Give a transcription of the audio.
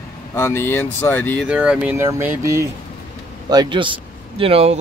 on the inside either. I mean, there may be like just, you know,